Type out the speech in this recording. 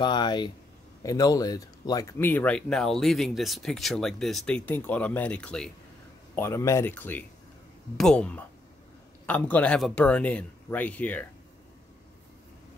Buy an OLED like me right now, leaving this picture like this, they think automatically, boom, I'm gonna have a burn in right here.